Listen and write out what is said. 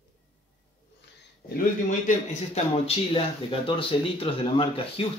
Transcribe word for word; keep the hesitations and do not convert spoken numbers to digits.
El último ítem es esta mochila de catorce litros de la marca Houston.